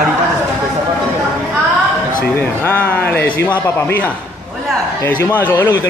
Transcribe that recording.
Sí, ah, le decimos a papá mija. Hola. Le decimos a su abuelo que usted